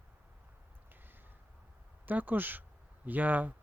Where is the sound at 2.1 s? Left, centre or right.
Right.